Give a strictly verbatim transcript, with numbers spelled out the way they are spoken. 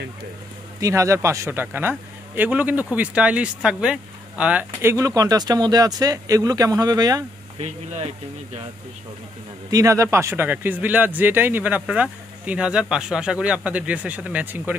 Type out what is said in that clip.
তিন হাজার পাঁচশো টাকা না? এগুলো কিন্তু খুব স্টাইলিশ থাকবে। এগুলো কন্ট্রাস্টের মধ্যে আছে। এগুলো কেমন হবে ভাইয়া? তিন হাজার পাঁচশো টাকা। ক্রিসবিলা যেটাই নেবেন আপনারা তিন হাজার পাঁচশো। আশা করি আপনাদের ড্রেসের সাথে ম্যাচিং করে।